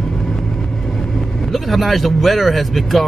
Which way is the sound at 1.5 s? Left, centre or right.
Centre.